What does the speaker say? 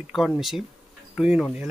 Bitcoin machine 2 in 1.